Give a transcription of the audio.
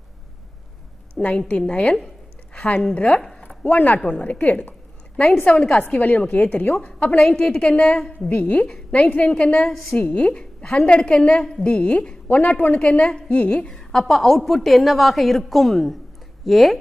99, 100, 101 வரைக்கும் எடுக்கும். 97க்கு அஸ்கி வேல்யூ நமக்கு ஏ தெரியும். அப்போ 98க்கு என்ன? பி. 99க்கு என்ன? சி. 100க்கு என்ன? டி. 101க்கு என்ன? இ. அப்போ அவுட்புட் என்னவாக இருக்கும்? ஏ.